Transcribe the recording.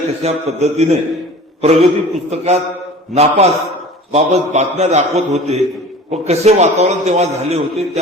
कशा पद्धतीने प्रगती पुस्तकात नापास बाबत बातम्या दाखवत होते व कसे वातावरण तेव्हा झाले होते.